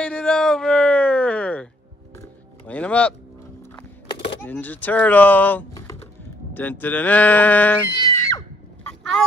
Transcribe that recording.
It over. Clean them up. Ninja Turtle. Dun, dun, dun, dun.